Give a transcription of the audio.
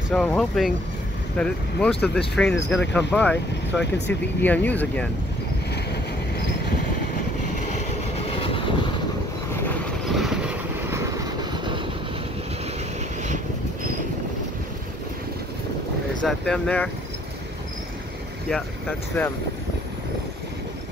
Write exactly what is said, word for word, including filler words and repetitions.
So I'm hoping that it, most of this train is gonna come by so I can see the E M Us again. Is that them there? Yeah, that's them.